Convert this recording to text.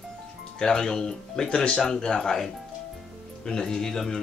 Kailangan yung may thrill siyang kinakain. Yung nahihilam yung.